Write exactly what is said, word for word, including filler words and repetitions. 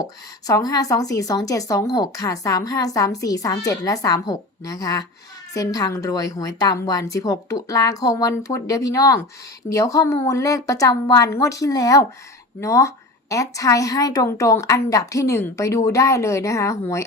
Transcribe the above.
สอง ห้า สอง สี่ สอง เจ็ด สอง หก ค่ะ สาม ห้า สาม สี่ สาม เจ็ด และ สาม หก นะคะ เส้นทางรวยหวยตามวัน สิบหก ตุลาคมวันพุธเดี๋ยวพี่น้อง เดี๋ยวข้อมูลเลขประจำวันงวดที่แล้วเนาะแอดชัยให้ตรงๆอันดับที่ หนึ่ง ไปดูได้เลยนะคะ หวย